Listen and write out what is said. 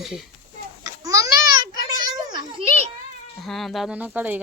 Mummy कडे आणून घातली. हा, दादू ना कढई.